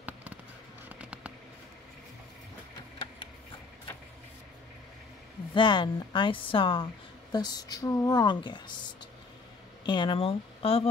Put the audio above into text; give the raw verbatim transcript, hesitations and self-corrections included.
Then I saw the strongest animal of